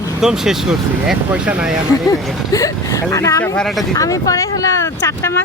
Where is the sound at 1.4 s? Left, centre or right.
Right.